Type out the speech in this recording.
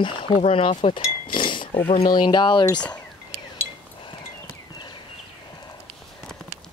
We'll run off with over $1 million.